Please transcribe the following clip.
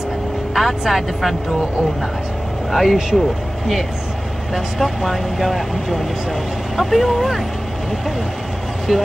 Outside the front door all night. Are you sure? Yes. Now stop worrying and go out and enjoy yourselves. I'll be all right. Okay. See you.